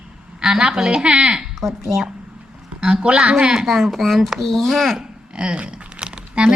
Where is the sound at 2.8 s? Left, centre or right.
Right.